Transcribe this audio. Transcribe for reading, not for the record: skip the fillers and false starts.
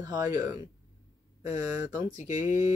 太陽，等自己。